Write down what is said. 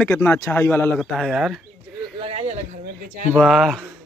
कितना अच्छा हाई वाला लगता है यार। वाह।